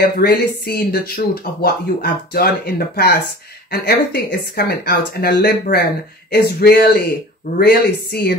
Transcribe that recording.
Have really seen the truth of what you have done in the past, and everything is coming out, and a Libran is really, really seeing.